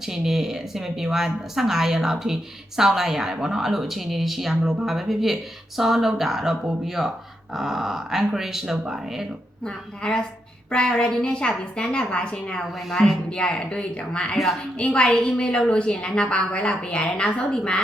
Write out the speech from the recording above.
အခြေအနေအဆင်မပြေသွား15ရက်လောက်ထိစောင့်လိုက်ရတယ်ပေါ့နော်အဲ့လိုအခြေအနေတွေရှိရမလို့ဘာပဲဖြစ်ဖြစ်စောလုပ်တာတော့ပိုပြီးတော့encourage လုပ်ပါတယ်လို့။ ဟုတ်ဒါတော့ priority နဲ့လျှောက်ပြီး standard version နဲ့ဝင်သွားတဲ့သူတရားရဲ့အတွေ့အကြုံမှာအဲ့တော့ inquiry email လုပ်လို့ရှိရင်လည်း2ပေါင်ခွဲလောက်ပေးရတယ်နောက်ဆုံးဒီမှာ။